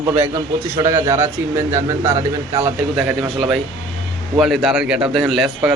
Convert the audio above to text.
পড়বে একদম 2500 টাকা। যারা চিনবেন জানবেন তারা নেবেন। কালারটা একটু দেখা দিই মাশাআল্লাহ ভাই, কোয়ালিটি দাঁড়ার গেট আপ দেখেন, লেস পাকা।